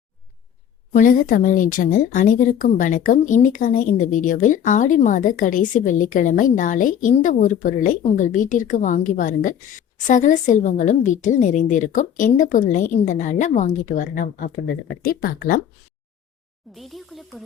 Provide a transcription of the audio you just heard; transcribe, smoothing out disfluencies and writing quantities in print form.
உலக தமிழ் நெஞ்சங்கள் அனைவருக்கும் வணக்கம். இன்னைக்கான இந்த வீடியோவில் ஆடி மாத கடைசி வெள்ளிக்கிழமை நாளை இந்த ஒரு பொருளை உங்கள் வீட்டிற்கு வாங்கி வாருங்கள். சகல செல்வங்களும் வீட்டில் நிறைந்திருக்கும். எந்த பொருளை இந்த நாளில் வாங்கிட்டு வரணும் அப்படின்றத பற்றி பார்க்கலாம். வீடியோக்குள்ள.